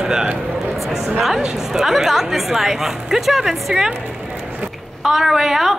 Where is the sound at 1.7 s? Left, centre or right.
Centre.